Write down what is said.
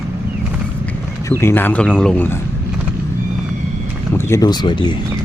ช่วงนี้น้ำกำลังลงนะ มันก็จะดูสวยดี